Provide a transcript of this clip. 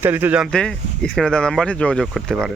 বিস্তারিত জানতে স্ক্রিনে দেওয়া নাম্বারে যোগাযোগ করতে পারেন।